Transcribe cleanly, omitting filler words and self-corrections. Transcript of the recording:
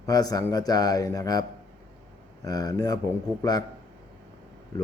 พระสังกระจายนะครับ เนื้อผงคุกลัก